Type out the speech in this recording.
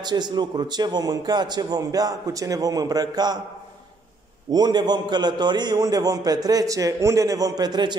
Acest lucru, ce vom mânca, ce vom bea, cu ce ne vom îmbrăca, unde vom călători, unde vom petrece, unde ne vom petrece.